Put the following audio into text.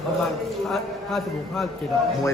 ประมาณ56 57 มวย